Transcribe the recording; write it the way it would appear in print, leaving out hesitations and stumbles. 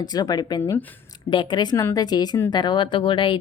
మధ్యలో పడిపోయింది. డెకరేషన్ అంతా చేసిన తర్వాత కూడా.